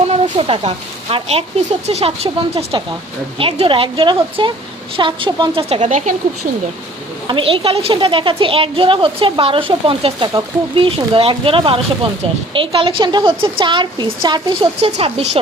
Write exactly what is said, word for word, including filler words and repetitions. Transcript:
পনেরোশো টাকা। আর এক পিস হচ্ছে সাতশো পঞ্চাশ টাকা। এক জোড়া, এক জোড়া হচ্ছে সাতশো পঞ্চাশ টাকা। দেখেন খুব সুন্দর। আমি এই কালেকশনটা দেখাচ্ছি, এক জোড়া হচ্ছে বারোশো পঞ্চাশ টাকা, খুবই সুন্দর, এক জোড়া বারোশো পঞ্চাশ। এই কালেকশনটা হচ্ছে চার পিস, চার পিস হচ্ছে ছাব্বিশশো।